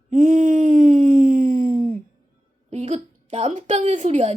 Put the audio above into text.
이거 나무 깎는 소리 아니야?